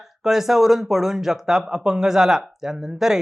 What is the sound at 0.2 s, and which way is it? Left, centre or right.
Speech, centre.